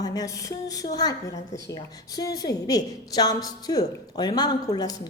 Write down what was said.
하면 순수한 이란 뜻이에요. 순수입이 jumps to 얼마만큼 올랐습니까?